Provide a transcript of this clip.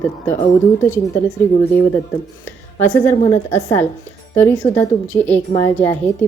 दत्त, अवधूत चिंतन श्री गुरुदेव दत्त असं जर म्हणत असाल तरीसुद्धा तुमची एक माळ जी आहे ती.